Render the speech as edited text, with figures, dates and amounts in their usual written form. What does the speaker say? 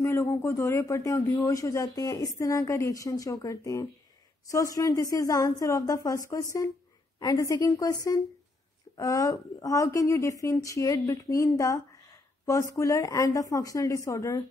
में लोगों को दौरे पड़ते हैं और बेहोश हो जाते हैं, इस तरह का रिएक्शन शो करते हैं। So student, this is the answer of the first question. And the second question, how can you differentiate between the vascular and the functional disorder?